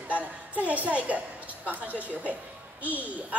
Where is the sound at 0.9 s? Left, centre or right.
Right.